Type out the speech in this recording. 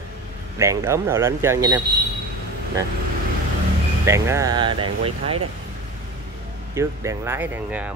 Đèn đốm rồi lên hết trơn nha anh em. Nè, đèn đó, đèn quay thái đó, trước đèn lái, đèn.